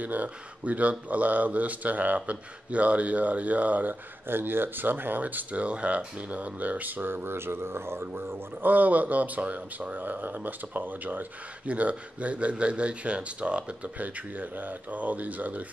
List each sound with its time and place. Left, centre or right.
0.0 s speech: right
4.3 s speech: right
8.1 s speech: right